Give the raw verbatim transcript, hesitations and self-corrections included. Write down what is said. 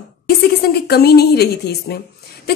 किसी किस्म की कमी नहीं रही थी इसमें।